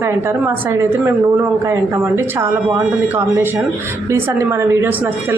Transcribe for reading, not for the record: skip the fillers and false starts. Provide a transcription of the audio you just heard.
అంటారు. మా సైడ్ అయితే మేము నూనె వంకాయ అంటామండి. చాలా బాగుంటుంది కాంబినేషన్. ప్లీజ్ అండి, మన వీడియోస్ నచ్చితే.